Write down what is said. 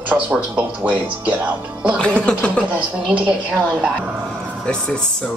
Trust works both ways. Get out. Look, we don't have time for this. We need to get Caroline back. This is so